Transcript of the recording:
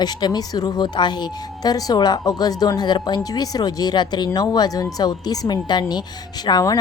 अष्टमी सुरू होत आहे. तर 16 ऑगस्ट 2025 रोजी रात्री 9 वाजून 34 मिनिटांनी श्रावण.